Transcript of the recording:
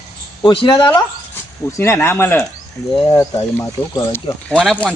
ઓછીના ચાલો. ઉસીના ના મળે. લે તારી માં તો કરે કયો. ઓના.